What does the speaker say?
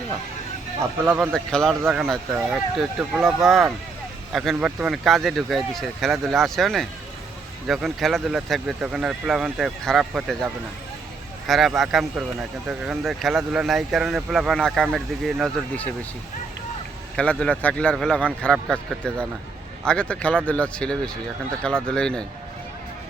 আর পোলাপান তো খেলার জায়গা নাই তো, একটু একটু পোলাপান এখন বর্তমানে কাজে ঢুকাই দিছে। খেলাধুলা আছে না, যখন খেলাধুলা থাকবে তখন আর পোলাপান তো খারাপ পথে যাবে না, খারাপ আকাম করবে না। কিন্তু এখন তো খেলাধুলা নাই কারণে পোলাপান আকামের দিকে নজর দিছে বেশি। খেলাধুলা থাকলে আর পোলাপান খারাপ কাজ করতে যায় না। আগে তো খেলাধুলা ছিল বেশি, এখন তো খেলাধুলাই নেই।